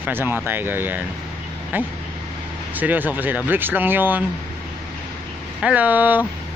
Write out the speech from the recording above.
Friends sa mga tiger yan. Ay, seryoso pa sila. Bricks lang yun. Hello!